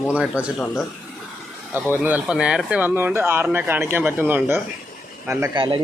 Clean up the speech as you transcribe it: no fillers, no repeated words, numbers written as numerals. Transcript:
3 ഇട്ട് വെച്ചിട്ടുണ്ട്. അപ്പോൾ ഇന്ന് അല്പം നേരത്തെ വന്നുകൊണ്ട് ആറിനെ കാണിക്കാൻ പറ്റുന്നുണ്ട്. നല്ല കലങ്ങി.